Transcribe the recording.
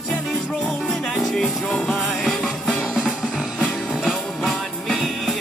Jelly's rolling, I change your mind. You don't want me.